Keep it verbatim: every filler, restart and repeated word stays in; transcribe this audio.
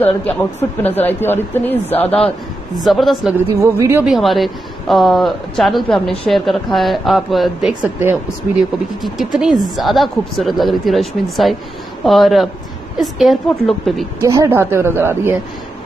Colour के outfit पे नजर आई थी और इतनी ज्यादा जबरदस्त लग रही थी। वो वीडियो भी हमारे चैनल पे हमने शेयर कर रखा है, आप देख सकते हैं उस वीडियो को भी कि कितनी ज्यादा खूबसूरत लग रही थी रश्मि देसाई। और इस एयरपोर्ट लुक पे भी कहर ढाते हुए नजर आ रही है।